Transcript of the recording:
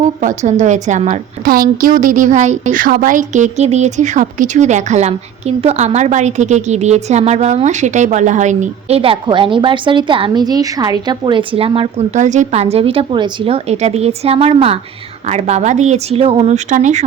খুব পছন্দ হয়েছে আমার। Thank you দিদি ভাই। সবাই কে কে দিয়েছে সব কিছুই দেখালাম, কিন্তু আমার বাড়ি থেকে কি দিয়েছে আমার বাবা মা সেটাই বলা হয়নি। এই দেখো, অ্যানিভার্সারিতে আমি যেই শাড়িটা পরেছিলাম আর কুন্তল যেই পাঞ্জাবিটা পরেছিল, এটা দিয়েছে আমার মা, আর বাবা দিয়েছিল অনুষ্ঠানে।